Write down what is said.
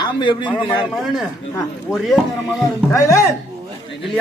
பாம்பு எப்படி இருந்தது? மழன்னு ஒரே நேரமா தான் இருந்தது. சைலன்ஸ்.